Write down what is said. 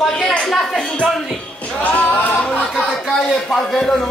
Cualquier enlace es un only. Que te calles, parguelo, no.